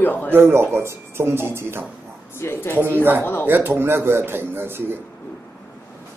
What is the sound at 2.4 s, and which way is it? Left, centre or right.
Speech, left.